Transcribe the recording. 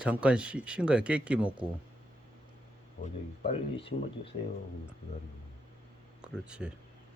잠깐 쉰 거야. 깨끼 먹고. 어제 빨리 심어주세요. 기다리고. 그렇지.